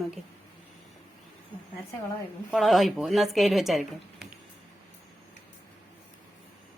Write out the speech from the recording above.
നോക്കി. വരച്ച കുളമായി. കുളമായി പോകും. എന്നാ സ്കെയിൽ വെച്ചായിരിക്കും.